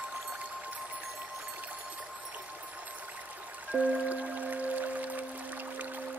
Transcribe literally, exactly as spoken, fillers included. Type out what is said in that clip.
(no speech)